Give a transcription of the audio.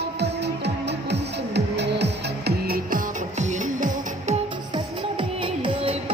Vẫn còn máu quân xâm lược thì ta còn chiến đấu quét sạch nó đi lời.